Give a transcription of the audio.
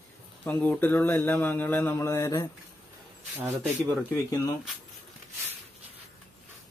അപ്പം കൂട്ടിലുള്ള എല്ലാ മാങ്ങകളെയും നമ്മൾ നേരെ അകത്തേക്ക് പെറുക്കി വെക്കുന്നു.